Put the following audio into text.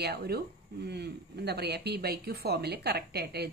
ഒരു എന്താ പറയുക, P by Q ഫോമിൽ കറക്റ്റായിട്ട് എഴുതുക.